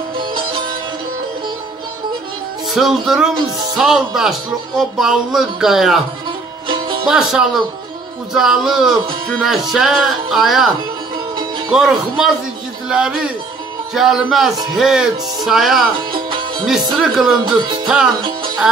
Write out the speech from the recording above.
Sıldırım sal daşlı o ballı qaya, baş alıb ucalıb günəşə, aya. Qorxmaz igidləri gəlməz heç saya, Misri qılıncı tutan.